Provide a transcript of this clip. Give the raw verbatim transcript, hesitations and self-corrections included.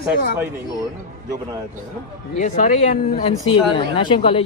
Satisfy नहीं हो ना जो बनाया था, है ना? ये सारे N N C A के हैं, नेशनल कॉलेज।